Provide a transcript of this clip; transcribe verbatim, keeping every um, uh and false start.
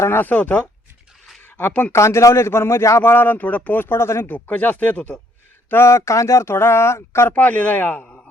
कारण असं होतं, आपण कांदे लावले होते, पण मध्ये आभाळ आला आणि थोडं पाऊस पडला आणि धुकं जास्त येत होतं, तर कांद्यावर थोडा करपा आलेला आहे.